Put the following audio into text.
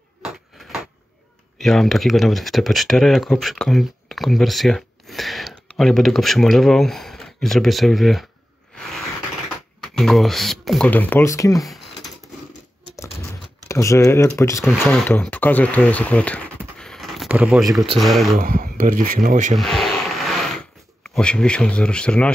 Ja mam takiego nawet w TP4 jako konwersję, ale będę go przemalował i zrobię sobie go z kodem polskim. Także jak będzie skończony, to pokażę. To jest akurat parowozik od Cezarego BR98 80014.